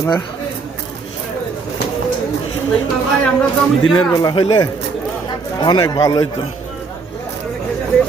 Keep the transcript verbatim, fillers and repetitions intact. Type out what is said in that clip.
না। দিনের বেলা হইলে অনেক ভালো হইতো।